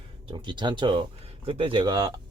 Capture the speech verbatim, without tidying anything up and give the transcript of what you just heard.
좀 귀찮죠. 그때 제가.